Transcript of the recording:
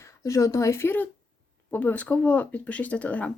Жодного ефіру, обов'язково підпишись на телеграм.